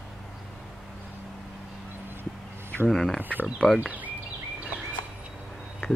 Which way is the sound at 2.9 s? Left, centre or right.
Centre.